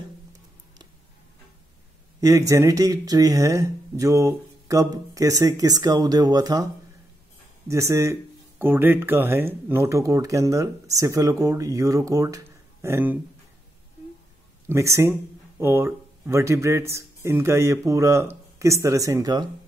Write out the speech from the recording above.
ये एक genetic tree है जो कब कैसे किसका उदय हुआ था, जैसे कोडेट का है नोटोकोड के अंदर, सिफेलोकोड, यूरोकोड एंड मिक्सिन और वर्टिब्रेट्स, इनका ये पूरा किस तरह से इनका।